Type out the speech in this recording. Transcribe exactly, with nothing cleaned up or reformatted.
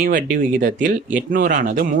வட்டி விகிதத்தில் எட்நூறானது.